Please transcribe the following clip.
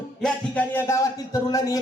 या ठिकाणी या गावातील तरुणांनी.